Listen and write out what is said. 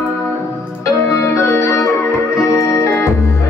(no speech)